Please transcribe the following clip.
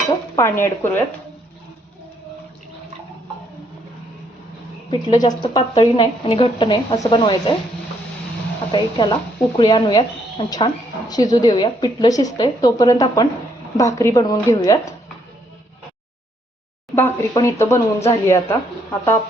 पाणी ॲड करूयात. पिठलं जास्त पातळी नाही आणि घट्ट नाही असं बनवायचं आहे. आता एक याला उकळी आणूयात आणि छान शिजू देऊया. पिठलं शिजतंय तोपर्यंत आपण भाकरी बनवून घेऊयात. भाकरी पण इथं बनवून झाली आहे आता. आता.